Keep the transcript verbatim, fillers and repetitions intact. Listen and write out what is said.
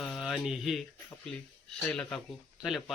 आणि ही आपली शैला काकू. चला.